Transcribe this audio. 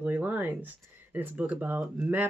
Lines. And it's a book about map.